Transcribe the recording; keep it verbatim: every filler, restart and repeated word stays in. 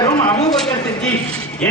Abu Bakr Siddique.